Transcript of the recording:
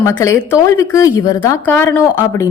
மக்களே, தோல்விக்கு இவர்தான் காரணம் அப்படின்னு.